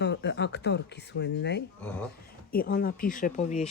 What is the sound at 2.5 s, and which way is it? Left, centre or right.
Speech, left.